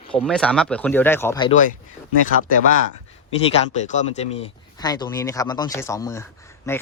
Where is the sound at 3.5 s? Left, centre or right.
Centre.